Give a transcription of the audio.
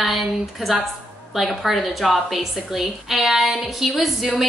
And because that's like a part of the job basically. And he was zooming.